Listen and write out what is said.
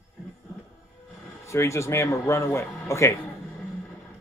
So he just made him run away. Okay.